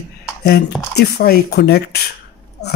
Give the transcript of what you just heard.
And if I connect